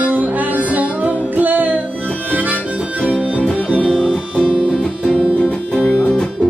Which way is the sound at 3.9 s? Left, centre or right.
Centre.